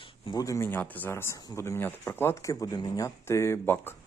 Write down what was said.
Буду міняти зараз. Буду міняти прокладки, буду міняти бак.